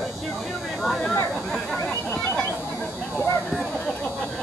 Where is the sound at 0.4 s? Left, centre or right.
Centre.